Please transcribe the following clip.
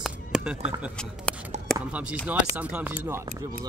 Sometimes he's nice, sometimes he's not. Dribbles.